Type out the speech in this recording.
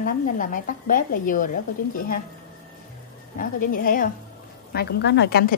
Lắm nên là Mai tắt bếp là vừa rồi đó cô chú anh chị ha. Đó cô chú anh chị thấy không? Mai cũng có nồi canh thịt.